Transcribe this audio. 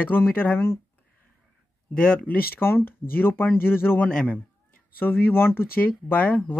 Micrometer having their least count 0.001 mm. So we want to check by